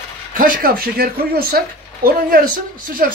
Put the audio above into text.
Kaç kap şeker koyuyorsak onun yarısı sıcak.